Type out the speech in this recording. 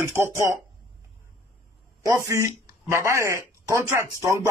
Kọ́kọ́ wọ́n fi bàbá yẹn contract tó ń gbà.